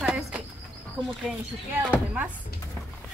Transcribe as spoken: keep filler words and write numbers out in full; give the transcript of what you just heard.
Es que como que enchuquea a los demás.